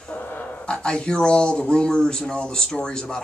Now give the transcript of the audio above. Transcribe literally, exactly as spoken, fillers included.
I, I hear all the rumors and all the stories about